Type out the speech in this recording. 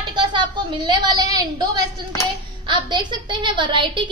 Articles आपको मिलने वाले हैं इंडो वेस्टर्न के। आप देख सकते हैं वैरायटी।